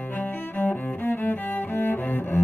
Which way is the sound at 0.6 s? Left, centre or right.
Left.